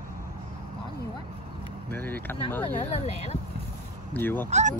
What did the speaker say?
Cỏ nhiều quá. Mẹ đi cánh mới lên lẹ lắm. Nhiều không?